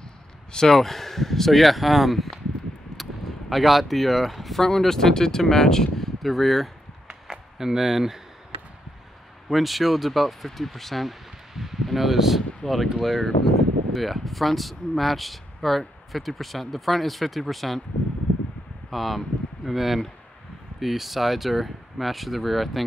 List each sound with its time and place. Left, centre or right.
0.5 s speech: centre
0.7 s speech: centre
7.1 s a sound: centre
9.5 s speech: centre
11.5 s speech: centre
18.9 s speech: centre